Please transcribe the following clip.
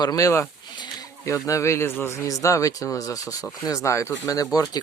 Кормила. І одне вилізло з гнізда, витягнуло за сосок. Не знаю, тут в мене бортик.